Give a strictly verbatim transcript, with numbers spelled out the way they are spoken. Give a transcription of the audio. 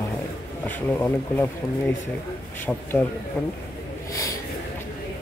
হয়। আসলে অনেকগুলা ফোন নিয়েছে সপ্তাহ।